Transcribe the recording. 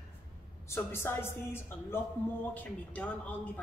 So besides these, a lot more can be done on the